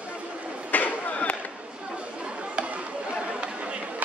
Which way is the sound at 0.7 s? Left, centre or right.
Left.